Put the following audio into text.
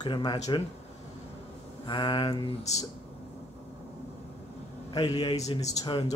Can imagine. And aliasing is turned